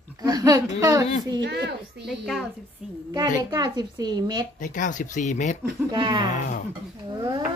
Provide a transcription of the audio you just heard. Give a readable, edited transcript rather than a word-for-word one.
94 ได้ 94 ก้าได้ 94 เม็ด ได้ 94 เม็ด จ้า ว้าว เออ